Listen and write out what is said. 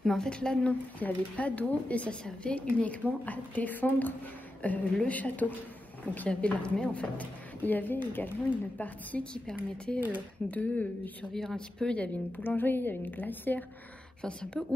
Mais en fait là non, il n'y avait pas d'eau et ça servait uniquement à défendre le château. Donc il y avait l'armée en fait. Il y avait également une partie qui permettait de survivre un petit peu. Il y avait une boulangerie, il y avait une glacière. Enfin, c'est un peu.